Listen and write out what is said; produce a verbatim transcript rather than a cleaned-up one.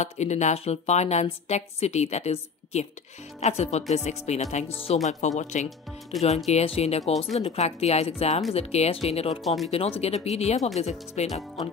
International Finance Tech City, that is GIFT. That's it for this explainer. Thank you so much for watching. To join K S J India courses and to crack the I A S exam, visit K S J India dot com. You can also get a P D F of this explainer on